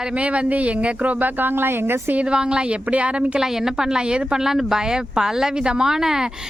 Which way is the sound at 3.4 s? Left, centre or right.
Centre.